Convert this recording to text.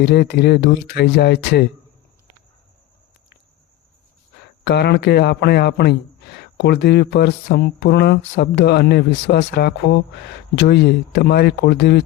ધીરે ધીરે દૂર થઈ જાય છે. કારણ કે આપણે આપણી કુળદેવી પર સંપૂર્ણ શ્રદ્ધા અને વિશ્વાસ રાખવો જોઈએ. તમારી કુળદેવી.